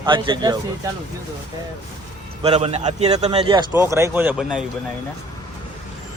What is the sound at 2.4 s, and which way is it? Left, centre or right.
A man's voice, centre.